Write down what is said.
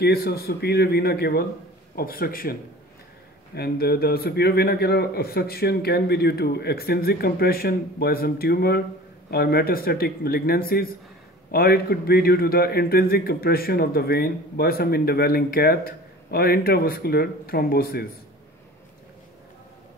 Case of superior vena caval obstruction, and the superior vena caval obstruction can be due to extrinsic compression by some tumor or metastatic malignancies, or it could be due to the intrinsic compression of the vein by some indwelling cath or intravascular thrombosis.